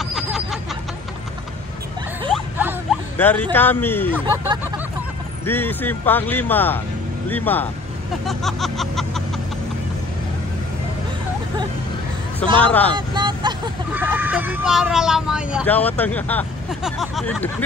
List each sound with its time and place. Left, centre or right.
0.0 s snicker: centre
2.3 s a sound: centre
3.5 s speech: centre
5.4 s speech: centre
12.6 s speech: centre
12.9 s speech: centre